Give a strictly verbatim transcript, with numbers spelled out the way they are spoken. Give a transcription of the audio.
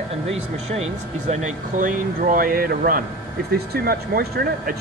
And these machines is they need clean, dry air to run. If there's too much moisture in it, it